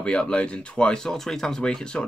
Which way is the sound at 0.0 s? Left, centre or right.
Left.